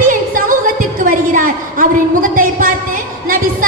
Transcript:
சமூகத்திற்கு வருகிறார். அவரின் முகத்தை பார்த்து நபி.